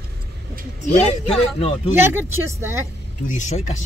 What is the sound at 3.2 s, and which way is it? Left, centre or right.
Speech, left.